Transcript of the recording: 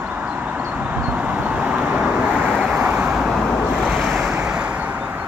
(no speech)